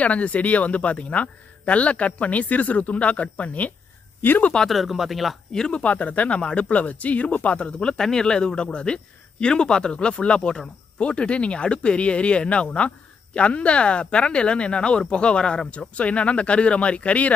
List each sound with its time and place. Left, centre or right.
0.0 s speech: left
4.2 s speech: left
4.6 s speech: centre
5.5 s a man's voice: centre
5.8 s speech: left
8.0 s a man's voice: centre